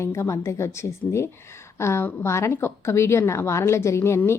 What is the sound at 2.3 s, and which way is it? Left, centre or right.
Speech, left.